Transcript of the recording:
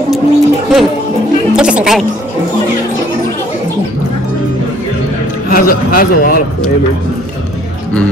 Interesting flavor. Has a lot of flavor.